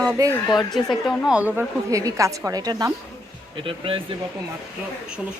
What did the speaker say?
হবে গর্জিয়াস একটা ওড়না, অল ওভার খুব হেভি কাজ করা। এটার দাম? এটার প্রাইস দেবো আপু মাত্র 1600।